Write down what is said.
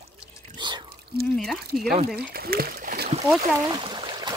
Mira, y grande, ve. Otra vez.